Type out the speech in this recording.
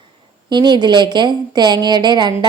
ഇനി ഇതിലേക്ക് തേങ്ങയുടെ 2